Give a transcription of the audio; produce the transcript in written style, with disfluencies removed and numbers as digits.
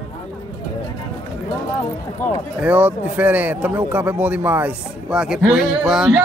É outro diferente, também o campo é bom demais. O vaqueiro correndo de pano.